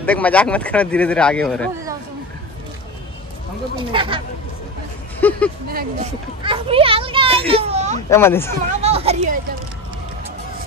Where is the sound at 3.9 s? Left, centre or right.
Centre.